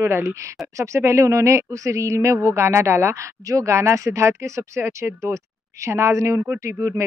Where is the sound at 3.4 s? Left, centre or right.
Right.